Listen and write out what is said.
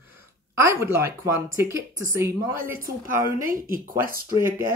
I would like one ticket to see My Little Pony Equestria.